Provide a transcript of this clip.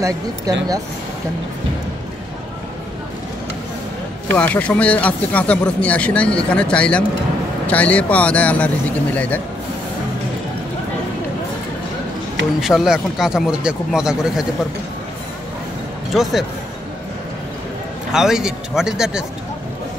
Like this, can yes, can. তো আসার সময় আজকে কাঁচা মরিচ নিয়ে আসি নাই, এখানে চাইলাম, চাইলে পাওয়া যায়, আল্লাহ রিজিকে মিলাই দেয়। তো ইনশাল্লাহ এখন কাঁচা মরিচ দিয়ে খুব মজা করে খাইতে পারবো। Joseph, how is it? What is the taste?